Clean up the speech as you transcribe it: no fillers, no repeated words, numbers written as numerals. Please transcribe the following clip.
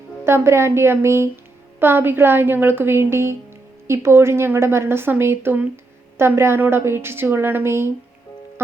തമ്പുരാന്റെ അമ്മേ, പാപികളായ ഞങ്ങൾക്ക് വേണ്ടി ഇപ്പോഴും ഞങ്ങളുടെ മരണസമയത്തും തമ്പുരാനോട് അപേക്ഷിച്ചു കൊള്ളണമേ.